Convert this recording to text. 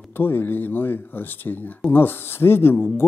То или иное растение. У нас в среднем в год.